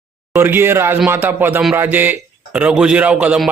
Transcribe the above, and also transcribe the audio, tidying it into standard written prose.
स्वर्गीय राजमाता पदमराजे रघुजीराव कदम.